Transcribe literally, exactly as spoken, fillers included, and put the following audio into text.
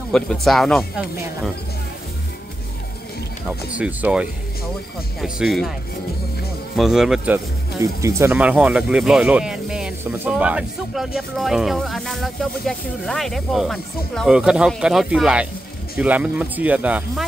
เพิ่นเป็นสาวเนาะ เออแม่นละ เอาไปซื้อซอย โอ้ยขอบใจ ไปซื้อ หลาย เมื่อเฮือนมันจะจืดจืดใส่น้ำมันฮ้อนแล้วเรียบร้อยโลด แมนแมน สมันสบาย เพราะว่ามันสุกแล้วเรียบร้อย เออ เจ้าอันนั้นเราเจ้าบ่จะจืดไล่ได้พอมันสุกแล้ว เออคันเฮาคันเฮาจืดหลายจืดหลายมันมันเสียนะ ไม่.